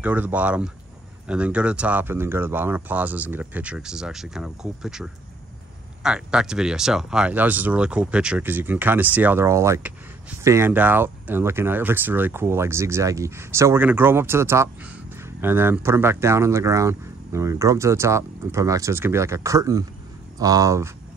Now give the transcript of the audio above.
Go to the bottom and then go to the top and then go to the bottom. I'm gonna pause this and get a picture because it's actually kind of a cool picture. All right, back to video. So, all right, that was just a really cool picture because you can kind of see how they're all like fanned out and looking at it looks really cool, like zigzaggy. So we're gonna grow them up to the top and then put them back down on the ground. Then we're gonna grow them to the top and put them back. So it's gonna be like a curtain of